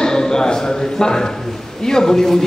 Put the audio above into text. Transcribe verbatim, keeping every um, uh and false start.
Ma io volevo dire.